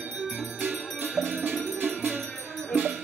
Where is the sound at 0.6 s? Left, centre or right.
Right.